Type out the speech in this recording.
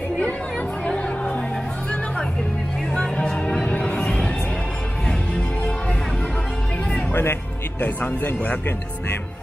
これね、1体3500円ですね。